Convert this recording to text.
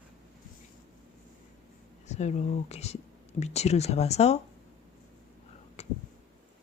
그래서 이렇게 위치를 잡아서 이렇게.